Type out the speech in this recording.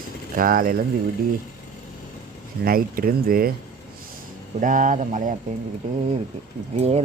காலையிலேருந்து விடி நைட்டிருந்து விடாத மழையாக பெஞ்சிக்கிட்டே இருக்குது. இப்படியே.